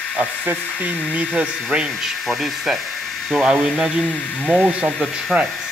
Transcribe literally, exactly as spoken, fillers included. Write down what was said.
A fifty meters range for this set. So I will imagine most of the tracks.